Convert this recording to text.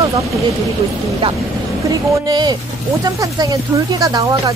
보내드리고 있습니다. 그리고 오늘 오전 판장에 돌게가 나와가지고.